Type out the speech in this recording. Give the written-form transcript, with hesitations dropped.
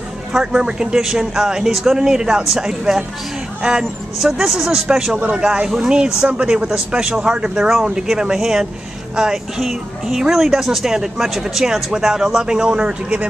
Heart murmur condition, and he's going to need an outside vet. And so this is a special little guy who needs somebody with a special heart of their own to give him a hand. He really doesn't stand much of a chance without a loving owner to give him.